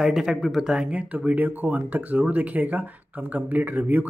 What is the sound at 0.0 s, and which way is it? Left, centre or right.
Speech, centre.